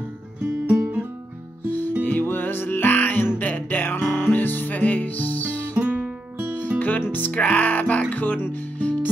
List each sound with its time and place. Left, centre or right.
0.7 s music: right
2.0 s music: left
5.8 s guitar: right
7.1 s music: left